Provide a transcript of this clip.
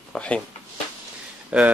الرحيم.